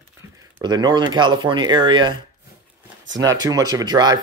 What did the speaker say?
or the Northern California area, it's not too much of a drive.